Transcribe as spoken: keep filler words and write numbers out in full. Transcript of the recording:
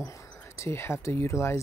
To have to utilize.